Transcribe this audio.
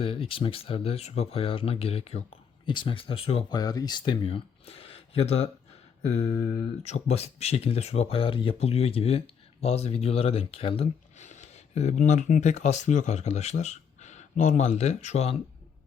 X-Max'lerde sübap ayarına gerek yok. X-Max'ler sübap ayarı istemiyor. Ya da çok basit bir şekilde sübap ayarı yapılıyor gibi bazı videolara denk geldim. Bunların pek aslı yok arkadaşlar. Normalde şu an